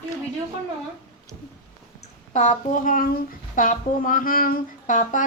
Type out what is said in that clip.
Video কর না। পাপোহং পাপমাহং পাপা।